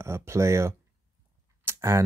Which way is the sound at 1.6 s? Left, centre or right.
Right.